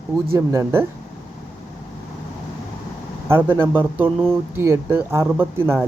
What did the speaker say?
02. അടുത്ത നമ്പർ 98 64.